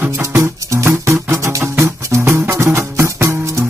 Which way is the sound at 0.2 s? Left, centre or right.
Right.